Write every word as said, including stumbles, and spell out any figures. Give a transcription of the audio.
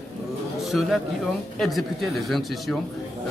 Ceux-là qui ont exécuté les institutions.